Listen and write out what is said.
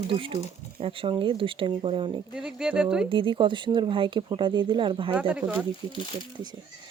দুষ্টু, একসঙ্গে দুষ্টামি করে অনেক। তো দিদি কত সুন্দর ভাইকে ফোঁটা দিয়ে দিল, আর ভাই দেখো দিদিকে কি করতেছে।